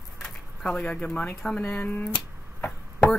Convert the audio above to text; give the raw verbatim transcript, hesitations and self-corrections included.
Probably got good money coming in. Work.